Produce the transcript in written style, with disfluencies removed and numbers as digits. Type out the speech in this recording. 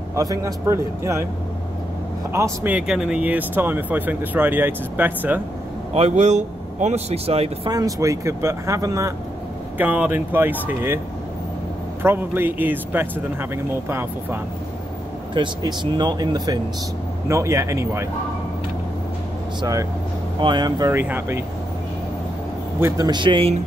I think that's brilliant. You know, ask me again in a year's time if I think this radiator's better. I will honestly say the fan's weaker, but having that guard in place here probably is better than having a more powerful fan, because it's not in the fins. Not yet anyway. So I am very happy with the machine.